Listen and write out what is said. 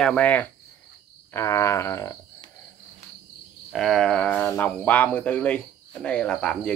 Ame nòng 34 ly. Cái này là tạm dừng.